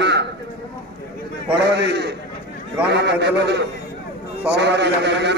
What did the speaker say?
కొడవలి గ్రామ పెద్దలు సోమరాజు గారు కానీ,